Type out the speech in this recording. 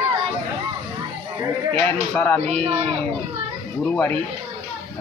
मग त्यानुसार आम्ही गुरुवारी.